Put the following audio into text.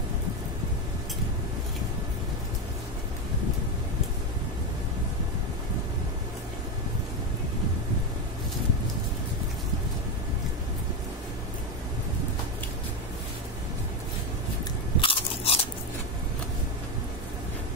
(no speech)